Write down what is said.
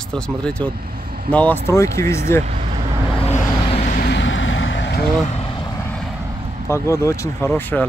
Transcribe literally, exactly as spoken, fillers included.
Смотрите, вот новостройки везде. О, погода очень хорошая.